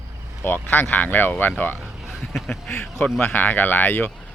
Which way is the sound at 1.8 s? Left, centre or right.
Centre.